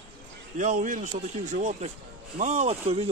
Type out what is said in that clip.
Я уверен, что таких животных мало кто видел.